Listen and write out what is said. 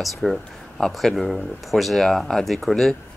Parce que après le projet a décollé.